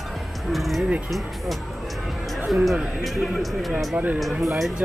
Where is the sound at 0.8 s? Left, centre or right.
Centre.